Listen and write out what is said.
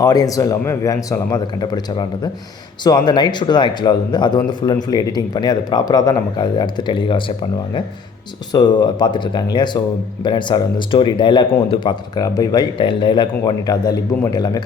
ஆடியன்ஸும் இல்லாமல் ஃபேன்ஸும் இல்லாமல் அதை கண்டுபிடிச்சிடலான்றது. ஸோ அந்த நைட் ஷூட்டு தான் ஆக்சுவலாக அது வந்து full and full editing பண்ணி அது ப்ராப்பராக தான் நமக்கு அது அடுத்து டெலிகாஸ்டே பண்ணுவாங்க. ஸோ பார்த்துட்ருக்காங்க இல்லையா? So Bennett sir வந்து ஸ்டோரி டைலாக்கும் வந்து பார்த்துருக்காரு. பை பை டைலாக்கும் கோஆர்டினேட் ஆகுதா, லிப் மூமெண்ட் எல்லாமே.